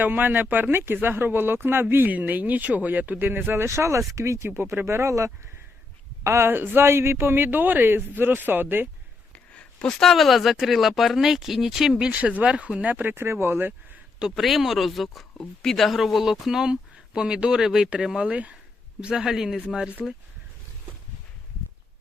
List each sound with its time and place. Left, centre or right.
0.0 s speech: right
4.5 s a woman's voice: right
6.5 s speech: right
9.3 s a sound: centre
9.8 s speech: centre; by 13.7 s right
14.2 s speech: centre
19.0 s speech: centre